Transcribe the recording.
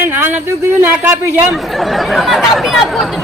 ના નતું કીધું ના કાપી છે એમ. કાપી નાખવું હતું.